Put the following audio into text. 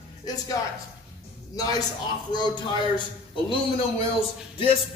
It's got nice off-road tires, aluminum wheels, disc